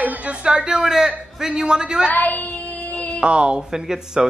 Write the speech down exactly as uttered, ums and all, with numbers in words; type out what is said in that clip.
Just start doing it. Finn, you wanna do it? Bye. Oh, Finn gets so